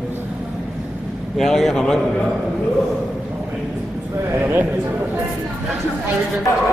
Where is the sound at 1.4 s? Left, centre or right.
Centre.